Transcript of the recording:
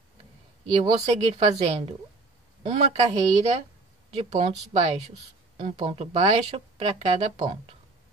E eu vou seguir fazendo uma carreira de pontos baixos, um ponto baixo para cada ponto.